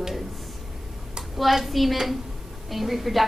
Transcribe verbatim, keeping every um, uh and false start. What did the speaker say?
Blood, semen, any reproductive.